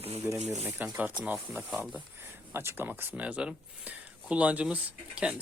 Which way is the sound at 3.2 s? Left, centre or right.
Right.